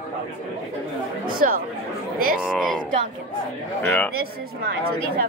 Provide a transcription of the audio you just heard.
So, this is Duncan's. Yeah. This is mine. So these have